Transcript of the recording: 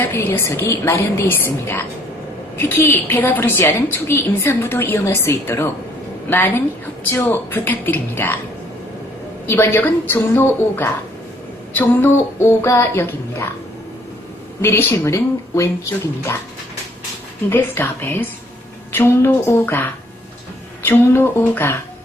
배려석이 마련돼 있습니다. 특히 배가 부르지 않은 초기 임산부도 이용할 수 있도록 많은 협조 부탁드립니다. 이번 역은 종로 5가, 종로 5가역입니다. 내리실 문은 왼쪽입니다. This stop is 종로 5가, 종로 5가.